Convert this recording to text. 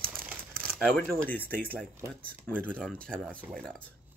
I already know what it tastes like, but I'm gonna do it on camera, so why not?